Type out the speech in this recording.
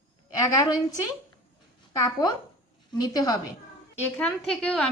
11 ইঞ্চি কাপড় নিতে হবে। এখান থেকেও।